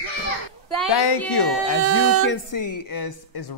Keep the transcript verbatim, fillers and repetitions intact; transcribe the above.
Thank, Thank you. As you can see, it's, it's.